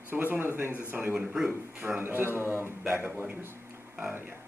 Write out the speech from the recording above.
So what's one of the things that Sony wouldn't approve for on their system? Backup launchers. Yeah.